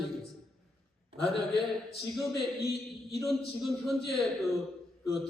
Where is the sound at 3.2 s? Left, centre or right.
Centre.